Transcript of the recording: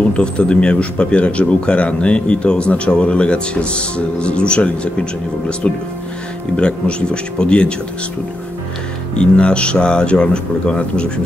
To wtedy miał już w papierach, że był karany i to oznaczało relegację z uczelni, zakończenie w ogóle studiów i brak możliwości podjęcia tych studiów. I nasza działalność polegała na tym, żebyśmy